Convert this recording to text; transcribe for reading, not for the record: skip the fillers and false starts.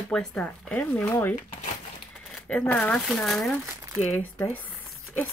Puesta en mi móvil es nada más y nada menos que esta. Es